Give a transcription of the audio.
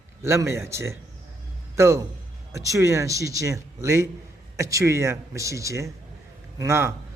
လက်မရခြင်း3အခြွေရံရှိခြင်း4အခြွေရံမရှိခြင်း5။